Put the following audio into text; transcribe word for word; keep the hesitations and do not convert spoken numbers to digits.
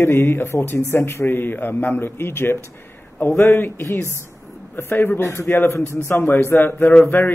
A fourteenth century uh, Mamluk Egypt, although he's favorable to the elephant in some ways, there, there are very